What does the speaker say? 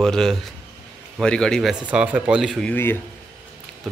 और हमारी गाड़ी वैसे साफ़ है, पॉलिश हुई हुई है। तो।